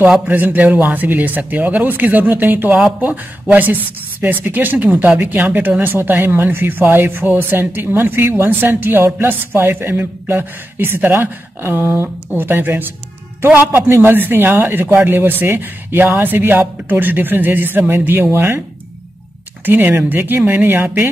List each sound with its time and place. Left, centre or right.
0.2 s speech: right
19.6 s speech: right